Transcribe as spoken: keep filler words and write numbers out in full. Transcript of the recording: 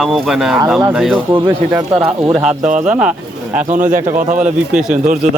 আল্লাহ যেটা করবে সেটা তো আর ওর হাত দেওয়া যায় না। এখন ওই যে একটা কথা বলে, বি পেশেন্ট, ধৈর্য।